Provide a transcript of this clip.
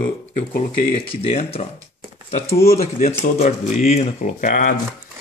Eu coloquei aqui dentro, ó. Tá tudo aqui dentro, todo o Arduino colocado.